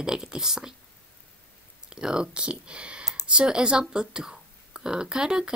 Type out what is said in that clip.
Negative sign. Okay. So example 2. Kadang-kadang.